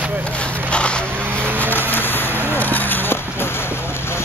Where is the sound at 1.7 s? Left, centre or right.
Left.